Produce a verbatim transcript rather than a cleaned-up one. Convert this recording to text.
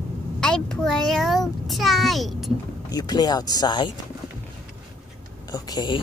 I play outside. You play outside? Okay.